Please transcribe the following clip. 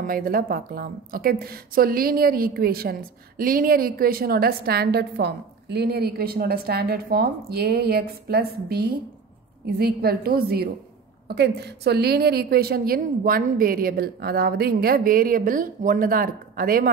நம்ம இதில் பார்க்கலாம். Okay, so linear equations, linear ஈக்குவேஷனோட standard form, linear ஈக்குவேஷனோட standard form ax plus b is equal to 0. Okay, so linear equation in one variable, அதாவது இங்கே variable ஒன்று தான் இருக்குது. அதே.